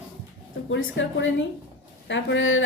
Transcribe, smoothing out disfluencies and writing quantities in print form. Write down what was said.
তো পরিষ্কার করে নিই, তারপরে।